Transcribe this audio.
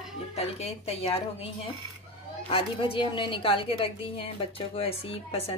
ये तल के तैयार हो गई हैं। आधी भजिया हमने निकाल के रख दी हैं, बच्चों को ऐसी पसंद।